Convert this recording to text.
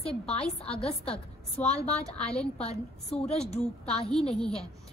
से 22 अगस्त तक Svalbard island पर सूरज डूबता ही नहीं है।